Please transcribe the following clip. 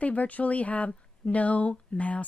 They virtually have no mass.